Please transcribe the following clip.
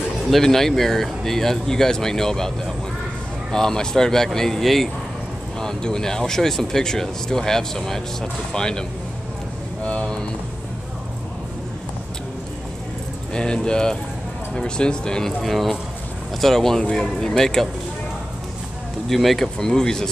Living Nightmare, you guys might know about that one. I started back in '88 doing that. I'll show you some pictures. I still have some. I just have to find them. And ever since then, you know, I thought I wanted to be able to do makeup for movies and